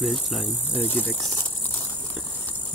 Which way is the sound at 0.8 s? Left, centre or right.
Left.